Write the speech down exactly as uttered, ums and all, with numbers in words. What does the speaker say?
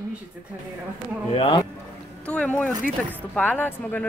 Mišice treniramo. Ja. To je moj odlitek stopala, smo ga.